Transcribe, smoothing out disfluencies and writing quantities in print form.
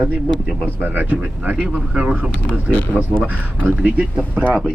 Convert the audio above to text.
Мы будем сворачивать налево в хорошем смысле этого слова, а глядеть-то в правой.